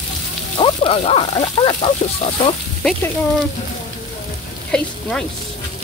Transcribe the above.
I want to put a lot. I like barbecue sauce, so make it taste nice.